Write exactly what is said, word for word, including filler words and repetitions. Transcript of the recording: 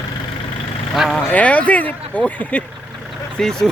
อ่าเอลสี่สิบโอ้ย สี่ศู